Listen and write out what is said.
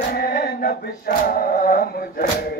ज़ैनब शाम।